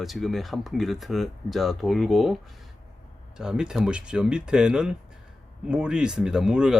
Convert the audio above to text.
지금의 환풍기를 이제 돌고, 자, 밑에 한번 보십시오. 밑에는 물이 있습니다. 물을.